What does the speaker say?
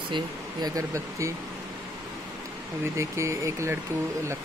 से ये अगरबत्ती। अभी देखिए एक लड़की।